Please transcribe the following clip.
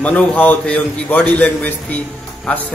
मनोभाव थे, उनकी बॉडी लैंग्वेज थी। आज।